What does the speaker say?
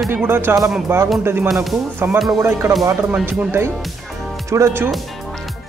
కూడా చాలా బాగుంటుంది మనకు. సమ్మర్లో కూడా ఇక్కడ వాటర్ మంచిగా ఉంటాయి, చూడొచ్చు.